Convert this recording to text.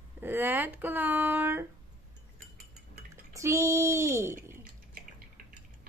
Red color. 3.